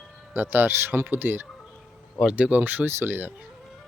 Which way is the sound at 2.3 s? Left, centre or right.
Right.